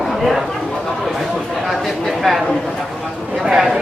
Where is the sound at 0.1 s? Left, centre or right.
Centre.